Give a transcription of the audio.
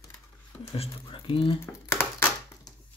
Esto por aquí.